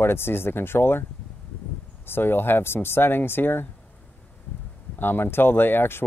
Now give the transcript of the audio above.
But it sees the controller. So you'll have some settings here. Until the actual